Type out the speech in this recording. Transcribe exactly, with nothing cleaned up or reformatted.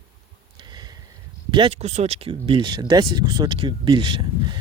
п'ять кусочків більше, десять кусочків більше.